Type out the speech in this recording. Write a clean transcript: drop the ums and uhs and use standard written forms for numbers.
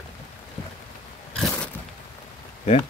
Yeah.